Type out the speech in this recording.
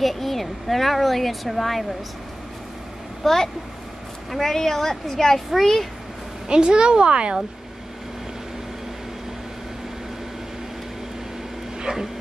Get eaten. They're not really good survivors. But I'm ready to let this guy free into the wild.